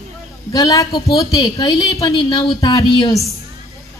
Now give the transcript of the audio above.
गलाको पोते कहिल्यै पनि नउतारियोस्।